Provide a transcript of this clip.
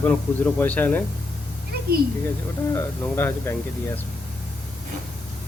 কোনো খুচরো পয়সা নেই। এটা কি? ঠিক আছে, ওটা নোংরা হয়েছে, ব্যাংকে দিয়ে আসবে।